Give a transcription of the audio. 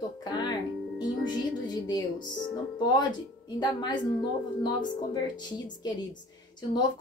Tocar em ungido de Deus. Não pode, ainda mais novos convertidos, queridos. Se o novo